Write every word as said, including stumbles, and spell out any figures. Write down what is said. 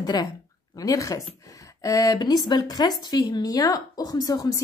دراهم، يعني رخيص. آه بالنسبة للكريست فيه مية وخمسة وخمسين.